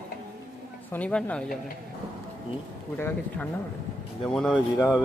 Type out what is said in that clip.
শনিবার না, ওই জন্য। 20 টাকা কিছু ঠান্ডা হবে? লেমন হবে, জিরা হবে।